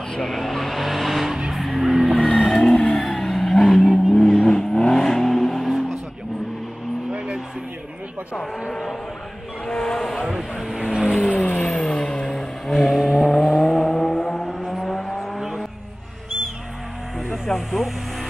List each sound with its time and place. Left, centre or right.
0.2 s vehicle: centre
1.5 s music: centre
2.4 s vehicle: centre
7.1 s vehicle: centre
9.7 s vehicle: centre
10.8 s vehicle: centre
11.4 s vehicle: left; by 15.6 s centre
17.2 s vehicle: centre